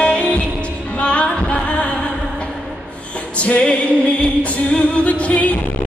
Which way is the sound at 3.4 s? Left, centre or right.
Left.